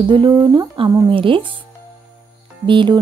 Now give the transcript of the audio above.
සුදු ලූණු, අමු මිරිස්, බී.